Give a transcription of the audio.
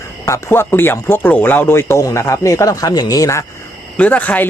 กับพวกเหลี่ยมพวกโหลเราโดยตรงนะครับ นี่ก็ต้องทำอย่างนี้นะ หรือถ้าใคร